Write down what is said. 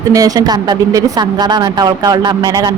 ശേഷം കണ്ടതിന്റെ ഒരു സങ്കടമാണ് കേട്ടോ അവൾക്ക് അവളുടെ അമ്മേനെ.